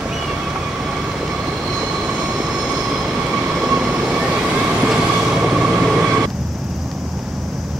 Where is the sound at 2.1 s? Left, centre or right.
Centre.